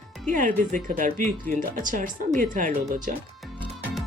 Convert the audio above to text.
Diğer beze kadar büyüklüğünde açarsam yeterli olacak.